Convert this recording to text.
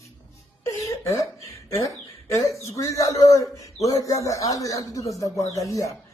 Siku hizi hali wewe tena hali tu zinakuangalia.